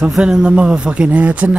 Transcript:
Something in the motherfucking air tonight.